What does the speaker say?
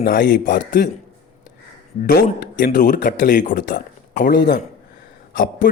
நாயை பார்த்து டோன்ட் என்று ஒரு கட்டளையை கொடுத்தார். அவ்வளவுதான். அப்படி.